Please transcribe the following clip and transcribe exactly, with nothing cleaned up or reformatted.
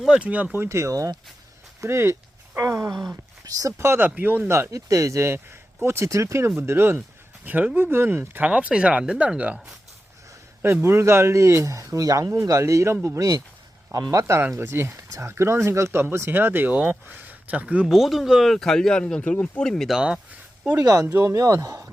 정말 중요한 포인트예요. 그래 어, 습하다, 비온 날 이때 이제 꽃이 들 피는 분들은 결국은 광합성이 잘 안 된다는 거야. 물 관리 그리고 양분 관리 이런 부분이 안 맞다는 거지. 자, 그런 생각도 한 번씩 해야 돼요. 자, 그 모든 걸 관리하는 건 결국은 뿌리입니다. 뿌리가 안 좋으면.